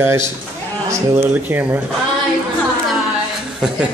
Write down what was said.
Guys, say hello to the camera. Hi. Hi.